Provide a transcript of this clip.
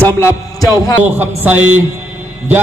สำหรับเจ้าภาพคำไซ